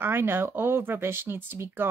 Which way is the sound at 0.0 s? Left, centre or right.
Right.